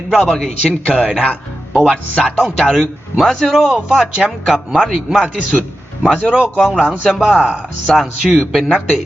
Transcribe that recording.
เราบอลกันอีกเช่นเคยนะฮะ ประวัติศาสตร์ต้องจารึก มาเซโรฟาดแชมป์กับมาดริดมากที่สุด มาเซโรกองหลังแซมบ้า สร้างชื่อเป็นนักเตะ